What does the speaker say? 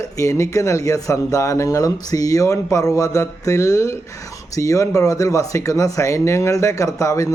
എനിക്ക് നൽകിയ സന്താനങ്ങളും സിയോൻ പർവ്വതത്തിൽ വസിക്കുന്ന സൈന്യങ്ങളുടെ കർത്താവിൽ.